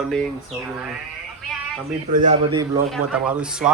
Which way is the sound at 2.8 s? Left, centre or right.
Centre.